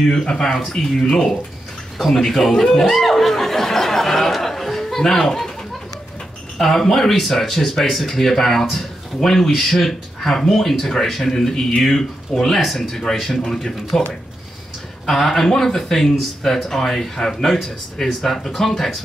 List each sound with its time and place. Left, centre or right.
0.1 s speech: left
0.4 s speech: centre
6.6 s speech: centre
15.0 s speech: centre